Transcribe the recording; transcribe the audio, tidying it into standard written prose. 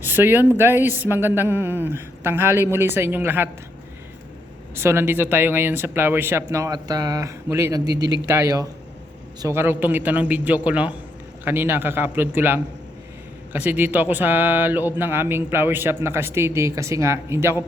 So yun guys, magandang tanghali muli sa inyong lahat. So nandito tayo ngayon sa flower shop, no, at muli nagdidilig tayo. So karugtong ito ng video ko, no. Kanina kaka-upload ko lang. Kasi dito ako sa loob ng aming flower shop naka-steady kasi nga hindi ako